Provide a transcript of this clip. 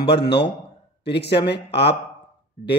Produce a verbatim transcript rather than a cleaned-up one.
Number नौ, परीक्षा में आप।